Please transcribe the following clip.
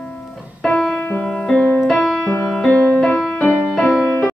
(no speech)